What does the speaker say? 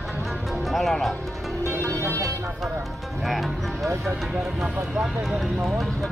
Mevlana.